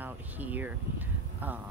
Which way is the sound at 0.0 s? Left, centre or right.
Centre.